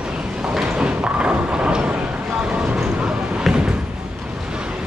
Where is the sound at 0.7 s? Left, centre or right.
Right.